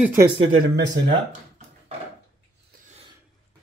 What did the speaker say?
Test edelim mesela.